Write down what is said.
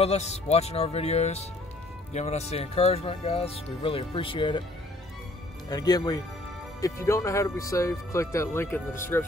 With us, watching our videos, giving us the encouragement, guys. We really appreciate it. And again, if you don't know how to be saved, click that link in the description.